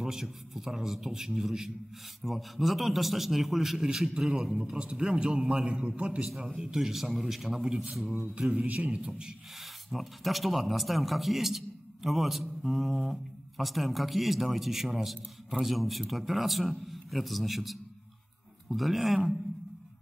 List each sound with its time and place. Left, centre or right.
0.0 s a man's voice: centre
5.7 s a man's voice: right
6.2 s a man's voice: centre
9.8 s speech: centre